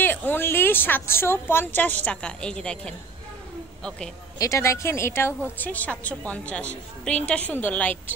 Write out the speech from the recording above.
Only 750 টাকা। এই যে দেখেন, ওকে, এটা দেখেন, এটাও হচ্ছে 750। প্রিন্টটা সুন্দর, লাইট।